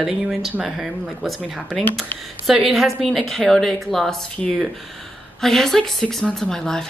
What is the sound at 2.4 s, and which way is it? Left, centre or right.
A woman's voice, centre.